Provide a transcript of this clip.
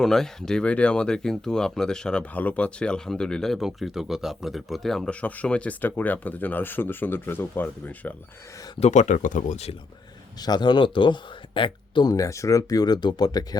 তুলনায় day by day আমাদের কিন্তু আপনাদের সারা ভালো পাচ্ছি আলহামদুলিল্লাহ, এবং কৃতজ্ঞতা আপনাদের প্রতি। আমরা সবসময় চেষ্টা করি আপনাদের জন্য আরও সুন্দর সুন্দর ড্রেস উপহার দেবো ইনশাআল্লাহ। দোপাট্টার কথা বলছিলাম, সাধারণত একদম ন্যাচারাল পিওরের দোপাট্টা। খেয়াল।